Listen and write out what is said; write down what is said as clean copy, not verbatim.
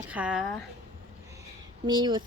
คะ มีอยู่